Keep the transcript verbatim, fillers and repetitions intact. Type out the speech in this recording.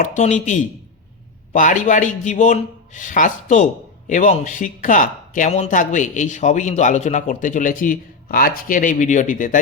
অর্থনীতি, পারিবারিক জীবন, স্বাস্থ্য এবং শিক্ষা কেমন থাকবে, এই সবই কিন্তু আলোচনা করতে চলেছি আজকের এই ভিডিওটিতে। তাই।